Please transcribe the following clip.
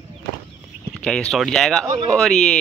क्या ये शॉट जाएगा और ये।